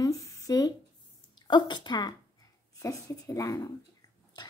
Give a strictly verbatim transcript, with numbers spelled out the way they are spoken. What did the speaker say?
C'est o kitab. Səsi filan olacaq.